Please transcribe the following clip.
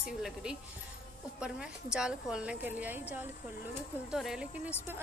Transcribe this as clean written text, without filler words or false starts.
लग रही। ऊपर मैं जाल खोलने के लिए आई, जाल खोल लूँगी, खुल तो रहे लेकिन इसमें।